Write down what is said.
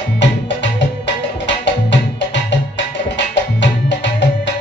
(no speech)